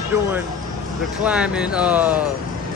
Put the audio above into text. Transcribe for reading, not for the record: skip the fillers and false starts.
Doing the climbing.